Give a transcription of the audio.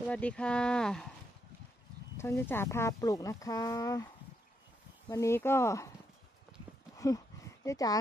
สวัสดีค่ะ ช่องยายจ๋าพาปลูกนะคะ วันนี้ก็ ยายจ๋า